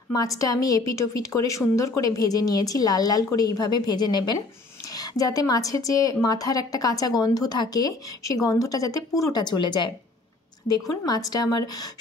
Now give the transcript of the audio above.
মাছটা আমি এপিট ওপিট করে সুন্দর করে ভেজে নিয়েছি, লাল লাল করে এইভাবে ভেজে নেবেন, যাতে মাছের যে মাথার একটা কাঁচা গন্ধ থাকে সেই গন্ধটা যাতে পুরোটা চলে যায়। দেখুন মাছটা আমার